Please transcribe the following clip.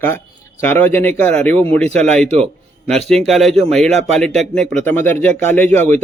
ಸಾರ್ವಜನಿಕರ ಅರಿವು ಮೂಡಿಸಲಾಯಿತು. ನರ್ಸಿಂಗ್ ಕಾಲೇಜು, ಮಹಿಳಾ ಪಾಲಿಟೆಕ್ನಿಕ್, ಪ್ರಥಮ ದರ್ಜೆ ಕಾಲೇಜು ಹಾಗೂ ಇತರ.